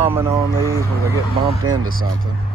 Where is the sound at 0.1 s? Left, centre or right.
Centre.